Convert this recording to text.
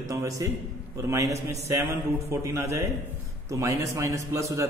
देता हूँ वैसे, और माइनस में 7 √14 आ जाए तो minus minus plus हो जाता।